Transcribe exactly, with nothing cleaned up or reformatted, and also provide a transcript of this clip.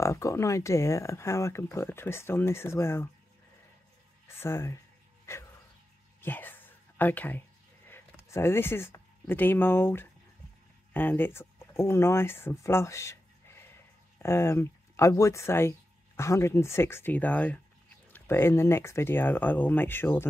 I've got an idea of how I can put a twist on this as well. So, yes, okay. So this is the demould, and it's all nice and flush. Um, I would say a hundred and sixty though, but in the next video I will make sure that